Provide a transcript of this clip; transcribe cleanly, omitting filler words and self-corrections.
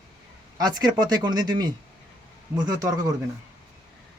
আজকের পথে কোনোদিন তুমি মূর্খ তর্ক করবে না।